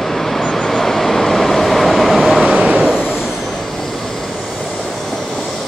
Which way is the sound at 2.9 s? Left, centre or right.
Centre.